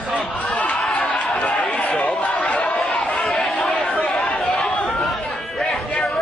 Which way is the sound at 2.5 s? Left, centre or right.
Left.